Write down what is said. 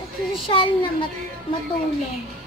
Sosyal na matulog.